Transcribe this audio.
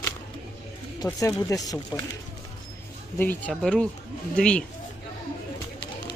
То це буде супер. Дивіться, беру дві.